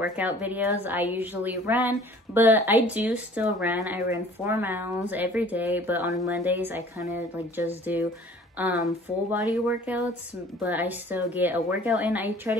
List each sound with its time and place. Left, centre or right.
0.0 s speech: centre